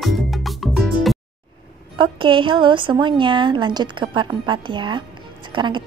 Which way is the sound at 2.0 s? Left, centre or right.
Right.